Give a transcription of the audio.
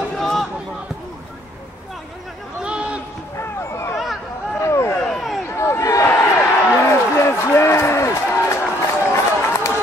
Yes, yes, yes!